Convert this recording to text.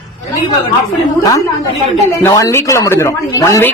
இந்த ஒன் வீக்ல முடிஞ்சிடும். One week.